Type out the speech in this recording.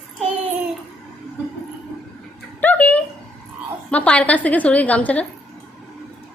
টুকি মা, পায়ের কাছ থেকে সরিয়ে গামছাটা।